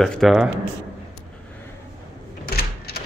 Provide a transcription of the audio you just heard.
Tərəfdə.